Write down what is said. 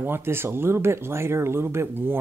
I want this a little bit lighter, a little bit warmer.